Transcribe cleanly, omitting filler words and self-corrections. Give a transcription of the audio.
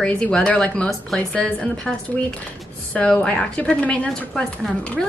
Crazy weather like most places in the past week. So I actually put in a maintenance request and I'm really